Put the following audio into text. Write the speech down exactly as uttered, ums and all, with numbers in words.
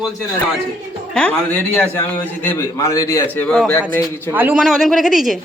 বলছে না আছে। হ্যাঁ? মাল রেডি আছে, আমি বলছি দেবে, মাল রেডি আছে, এবার ব্যাগ নেই কিছু নেই। আলু মানে ওজন করে রেখে দিয়েছে।